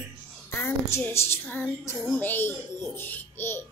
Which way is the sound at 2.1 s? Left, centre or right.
Left.